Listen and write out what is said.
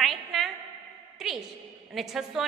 60ના 30 અને 600.